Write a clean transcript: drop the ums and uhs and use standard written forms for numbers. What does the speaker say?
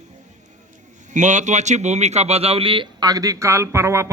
महत्त्वाची भूमिका बजावली. अगदी काल परवा.